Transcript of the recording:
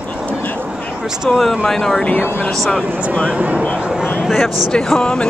We're still in a minority of Minnesotans, but they have to stay home and